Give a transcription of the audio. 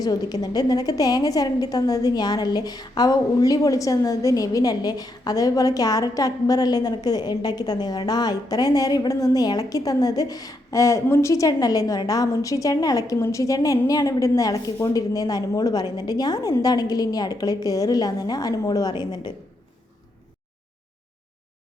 ചോദിക്കുന്നുണ്ട്, നിനക്ക് തേങ്ങ ചിരണ്ടി തന്നത് ഞാനല്ലേ, അവ ഉള്ളി പൊളിച്ചു തന്നത് നെവിനല്ലേ, അതേപോലെ ക്യാരറ്റ് അക്ബറല്ലേ നിനക്ക് ഉണ്ടാക്കി തന്നതെന്ന് പറയണ്ട. ആ ഇത്രയും നേരം ഇവിടെ നിന്ന് ഇളക്കി തന്നത് മുൻഷി ചേട്ടനല്ലേ എന്ന് പറയണ്ട. ആ മുൻഷി ചേട്ടനെ ഇളക്കി, മുൻഷി ചേട്ടൻ എന്നെയാണ് ഇവിടെ നിന്ന് ഇളക്കിക്കൊണ്ടിരുന്നതെന്ന് അനുമോള് പറയുന്നുണ്ട്. ഞാൻ എന്താണെങ്കിലും ഇനി അടുക്കളയിൽ കയറില്ല എന്ന് തന്നെ അനുമോള് പറയുന്നുണ്ട്.